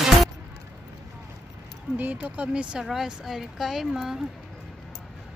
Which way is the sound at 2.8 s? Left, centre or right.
Centre.